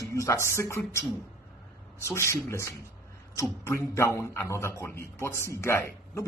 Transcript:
To use that sacred tool so shamelessly to bring down another colleague. But see, guy, no.